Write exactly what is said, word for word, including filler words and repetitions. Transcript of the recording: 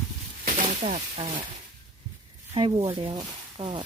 หลังจาก ให้วัวแล้วก็